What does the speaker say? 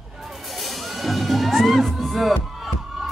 So this is.